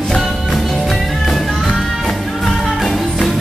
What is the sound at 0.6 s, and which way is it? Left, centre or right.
Music, centre.